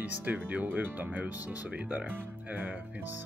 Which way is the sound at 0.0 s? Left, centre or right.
Right.